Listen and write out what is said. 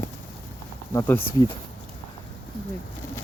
На той світ.